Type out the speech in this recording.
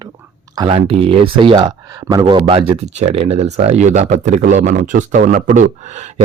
అలాంటి యేసయ్య మనకు ఒక బాధ్యత ఇచ్చాడు. ఏంటో తెలుసా? యూదా పత్రికలో మనం చూస్తూ ఉన్నప్పుడు